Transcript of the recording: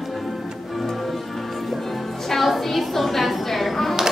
Chelsea Sylvester.